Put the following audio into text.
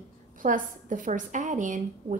plus the first addend, which